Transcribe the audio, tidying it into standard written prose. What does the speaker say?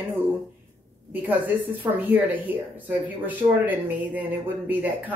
Who, because this is from here to here. So if you were shorter than me, then it wouldn't be that